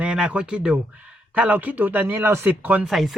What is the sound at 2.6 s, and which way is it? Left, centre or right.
Speech, right.